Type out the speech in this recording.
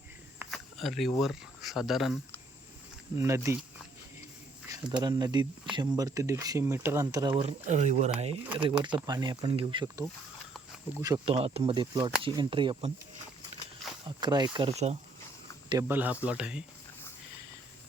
River, साधारण नदी 100 ते 150 मीटर अंतरावर रिव्हर आहे. रिव्हरचं पाणी आपण घेऊ शकतो. बघू शकतो आतमध्ये प्लॉटची एंट्री आपण. 11 एकरचा टेबल हा प्लॉट आहे.